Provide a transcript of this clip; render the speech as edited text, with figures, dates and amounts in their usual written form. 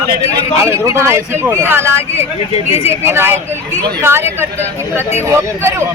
TDP నాయకులకి, అలాగే BJP నాయకులకి, కార్యకర్తలకి ప్రతి ఒక్కరూ.